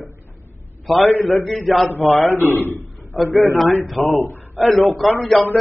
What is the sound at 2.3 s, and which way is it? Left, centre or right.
Speech, left.